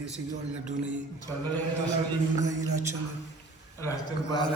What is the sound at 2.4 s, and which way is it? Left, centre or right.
Speech, centre.